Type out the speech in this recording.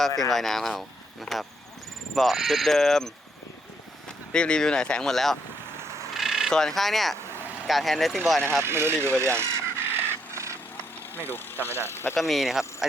ฟิล์มลอยน้ำเอานะครับ เบาะชุดเดิม รีบรีวิวหน่อยแสงหมดแล้ว ส่วนข้างเนี่ยการ์ดแฮนด์ Racing Boy นะครับ ไม่รู้รีวิวไปหรือยัง ไม่รู้จำไม่ได้ แล้วก็มีเนี่ยครับ